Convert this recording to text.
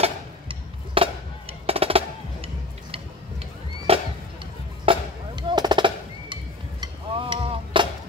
Go.